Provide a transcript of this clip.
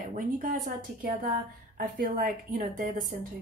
When you guys are together, I feel like, you know, they're the center.